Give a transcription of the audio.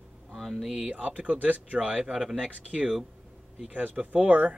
on the optical disk drive out of an Xcube, because before